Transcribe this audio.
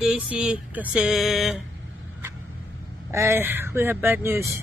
JC kasi ay, we have bad news.